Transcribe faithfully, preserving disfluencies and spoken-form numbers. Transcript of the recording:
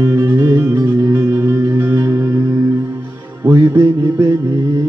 Oy beni beni.